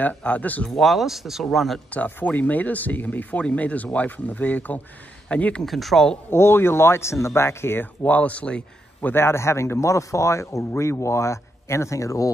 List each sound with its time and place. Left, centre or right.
0.2 s speech: left
0.7 s speech: centre
1.9 s speech: left
5.6 s speech: centre
6.3 s speech: left
7.8 s speech: left
9.1 s speech: left